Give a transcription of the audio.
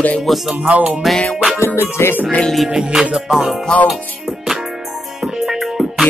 They was some hoe, man. Waking the Jackson, they leaving heads up on the post.